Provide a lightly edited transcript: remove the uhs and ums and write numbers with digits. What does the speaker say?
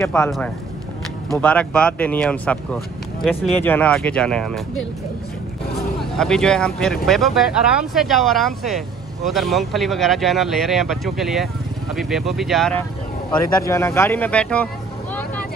के पाल हुए हैं, मुबारकबाद देनी है उन सबको, इसलिए जो है ना आगे जाना है हमें। बिल्कुल। अभी जो है हम फिर बेबो आराम से जाओ, आराम से। उधर मूंगफली वगैरह जो है ना ले रहे हैं बच्चों के लिए। अभी बेबो भी जा रहा है और इधर जो है ना गाड़ी में बैठो।